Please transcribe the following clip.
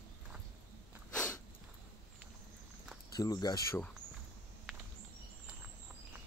Que lugar show.